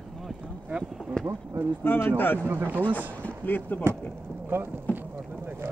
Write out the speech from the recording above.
Ja, vent her. Litt tilbake.